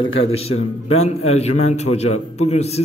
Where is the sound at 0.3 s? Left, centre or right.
Left.